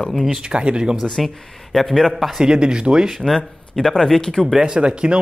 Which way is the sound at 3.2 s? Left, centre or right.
Centre.